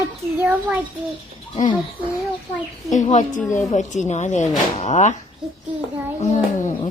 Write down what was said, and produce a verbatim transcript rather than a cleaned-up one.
จีเยอะพอจี อืม พอจีพอจี เอ้ยพอจีเลยพอจีน้อยเลยเหรอ จีน้อย อืม